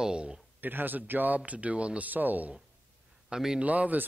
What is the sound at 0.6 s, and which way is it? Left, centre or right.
Speech, right.